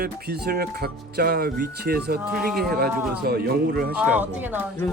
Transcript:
빛을 각자 위치에서 틀리게 해가지고서 연구를 하시라고. 아, 어떻게 나오는지.